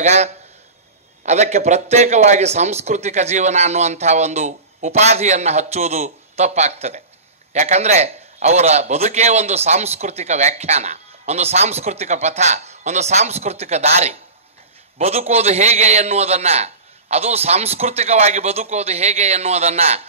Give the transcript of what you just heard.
ಅದಕ್ಕೆ ಪ್ರತ್ಯೇಕವಾಗಿ ಸಾಂಸ್ಕೃತಿಕ ಜೀವನ ಅನ್ನುವಂಥ ಒಂದು ಉಪಾಧಿಯನ್ನು ಹಚ್ಚುವುದು ತಪ್ಪಾಗ್ತದೆ. ಯಾಕಂದ್ರೆ ಅವರ ಬದುಕೇ ಒಂದು ಸಾಂಸ್ಕೃತಿಕ ವ್ಯಾಖ್ಯಾನ, ಒಂದು ಸಾಂಸ್ಕೃತಿಕ ಪಥ, ಒಂದು ಸಾಂಸ್ಕೃತಿಕ ದಾರಿ. ಬದುಕೋದು ಹೇಗೆ ಎನ್ನುವುದನ್ನ, ಅದು ಸಾಂಸ್ಕೃತಿಕವಾಗಿ ಬದುಕೋದು ಹೇಗೆ ಎನ್ನುವುದನ್ನ.